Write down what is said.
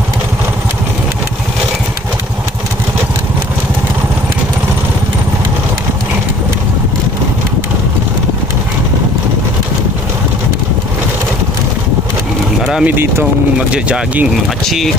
Marami ditong magja-jogging, mga chick.